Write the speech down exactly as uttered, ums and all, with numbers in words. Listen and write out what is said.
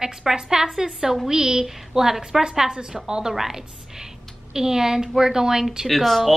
Express passes, so we will have express passes to all the rides. And we're going to It's go.